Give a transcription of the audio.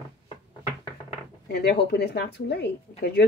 And they're hoping it's not too late because you're